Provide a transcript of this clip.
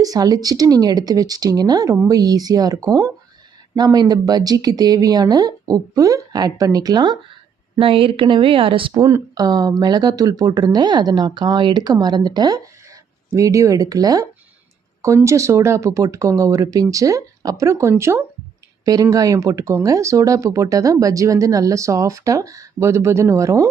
சலிச்சிட்டு நீங்கள் எடுத்து வச்சிட்டிங்கன்னா ரொம்ப ஈஸியாக இருக்கும். நாம் இந்த பஜ்ஜிக்கு தேவையான உப்பு ஆட் பண்ணிக்கலாம். நான் ஏற்கனவே அரை ஸ்பூன் மிளகாத்தூள் போட்டிருந்தேன். அதை நான் எடுக்க மறந்துட்டேன், வீடியோ எடுக்கலை. கொஞ்சம் சோடாப்பு போட்டுக்கோங்க, ஒரு பிஞ்சு. அப்புறம் கொஞ்சம் பெருங்காயம் போட்டுக்கோங்க. சோடாப்பு போட்டால் தான் பஜ்ஜி வந்து நல்லா சாஃப்டாக பொது பொதுன்னு வரும்.